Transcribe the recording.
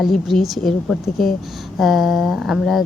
Bridge, এর উপর থেকে আমরা।